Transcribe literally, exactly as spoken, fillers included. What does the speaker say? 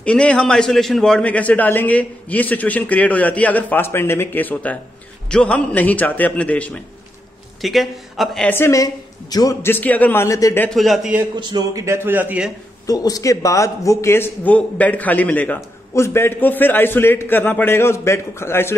इन्हें हम isolation ward में कैसे डालेंगे? ये सिचुएशन क्रिएट हो जाती है अगर fast pandemic case होता है, जो हम नहीं चाहते अपने देश में, ठीक है। अब ऐसे में जो जिसकी अगर मान लेते हैं डेथ हो जाती है, कुछ लोगों की डेथ हो जाती है, तो उसके बाद वो केस, वो बेड खाली मिलेगा, उस बेड को फिर आइसोलेट करना पड़ेगा, उस बेड को आइसोलेट।